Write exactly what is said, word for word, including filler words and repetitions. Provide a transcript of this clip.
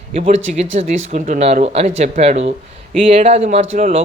ఇప్పుడు చికిత్స తీసుకుంటున్నారు అని చెప్పాడు. ఈ ఏడాది మార్చిలో.